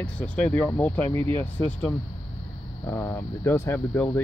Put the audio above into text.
It's a state-of-the-art multimedia system. It does have the ability.